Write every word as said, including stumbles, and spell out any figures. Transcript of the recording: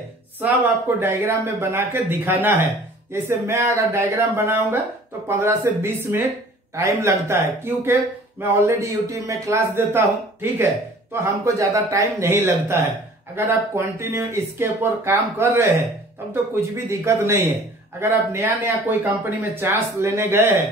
सब आपको डायग्राम में बना के दिखाना है। जैसे मैं अगर डायग्राम बनाऊंगा तो पंद्रह से बीस मिनट टाइम लगता है, क्योंकि मैं ऑलरेडी यूट्यूब में क्लास देता हूं, ठीक है, तो हमको ज्यादा टाइम नहीं लगता है। अगर आप कंटिन्यू इसके ऊपर काम कर रहे हैं तब तो कुछ भी दिक्कत नहीं है। अगर आप नया नया कोई कंपनी में चांस लेने गए हैं।